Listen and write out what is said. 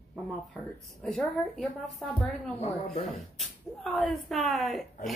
My mouth hurts. Is your hurt? Your mouth's not burning no more. My mouth burning. No, it's not.